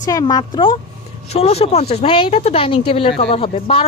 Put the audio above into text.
মাত্র 1650। ভাই এটা তো ডাইনিং টেবিলের কভার হবে।